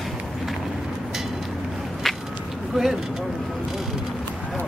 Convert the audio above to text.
Go ahead.